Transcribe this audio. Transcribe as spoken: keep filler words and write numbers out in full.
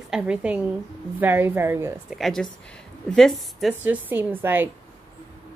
Everything very, very realistic. I just, this, this just seems like